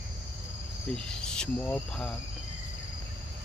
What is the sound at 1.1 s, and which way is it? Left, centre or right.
Speech, centre.